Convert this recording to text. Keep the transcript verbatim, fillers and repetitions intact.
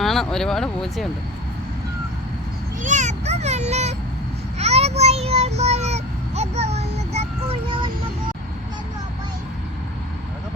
ആണ്, ഒരുപാട് പൂച്ചയുണ്ട്.